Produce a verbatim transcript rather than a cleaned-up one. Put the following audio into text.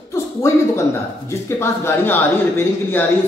तो कोई भी दुकानदार जिसके पास गाड़ियां आ रही है, रिपेयरिंग के लिए आ रही है।